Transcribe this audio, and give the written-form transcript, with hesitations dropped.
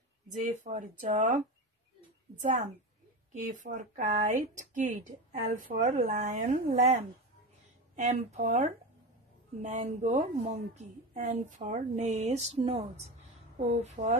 J for jug, jam. K for kite, kid. L for lion, lamb. M for mango, monkey. N for nest, nose. O for